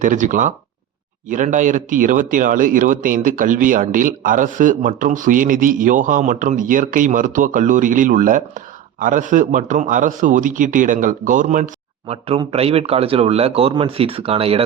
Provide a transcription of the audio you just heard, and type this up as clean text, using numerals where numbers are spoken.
தெரிஞ்சுக்கலாம். 2024-25 கல்வியாண்டில் அரசு மற்றும் சுயநிதி யோகா மற்றும் இயற்கை மருத்துவக் கல்லூரிகளில் உள்ள அரசு மற்றும் அரசு ஒதுக்கீட்டு இடங்கள், கவர்மெண்ட் மற்றும் பிரைவேட் காலேஜில் உள்ள கவர்மெண்ட் சீட்ஸுக்கான.